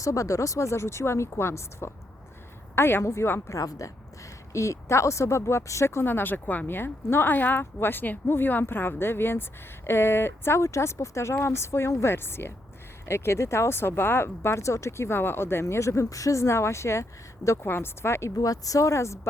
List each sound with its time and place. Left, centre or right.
0.0 s speech: left
3.5 s speech: left
17.6 s speech: left
18.3 s speech: left